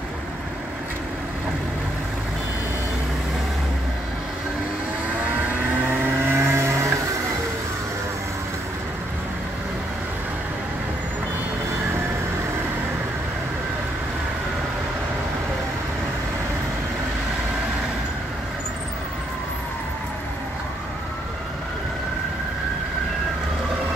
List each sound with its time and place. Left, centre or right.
5.9 s vehicle: right